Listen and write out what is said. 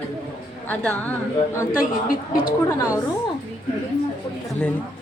ಅದಾ ಅಂತ ಬಿಚ್ಕೊಡೋಣ ಅವರು.